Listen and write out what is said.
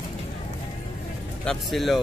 Tapsilog.